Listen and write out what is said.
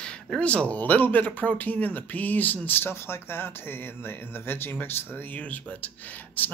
There is a little bit of protein in the peas and stuff like that in the veggie mix that I use, but it's